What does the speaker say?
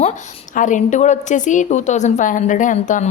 ఆ రెంట్ కూడా వచ్చేసి 2500 ఎంతో.